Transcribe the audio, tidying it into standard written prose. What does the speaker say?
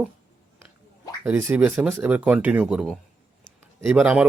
Receive SMS, এবার continue করব। এইবার আমার